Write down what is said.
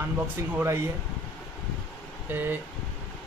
Unboxing हो रही है।